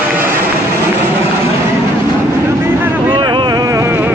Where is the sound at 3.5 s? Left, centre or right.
Right.